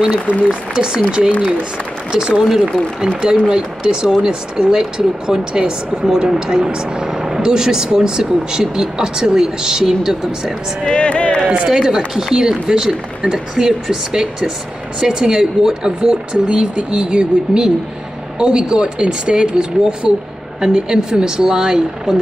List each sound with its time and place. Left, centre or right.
0.5 s speech: right
11.0 s a sound: left
11.4 s speech: right
11.7 s speech: centre